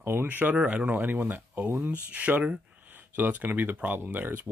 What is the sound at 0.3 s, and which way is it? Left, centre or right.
Speech, right.